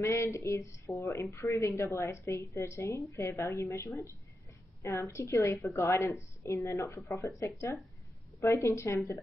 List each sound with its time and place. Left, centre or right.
0.0 s a woman's voice: left